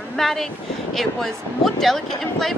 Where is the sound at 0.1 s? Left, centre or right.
Centre.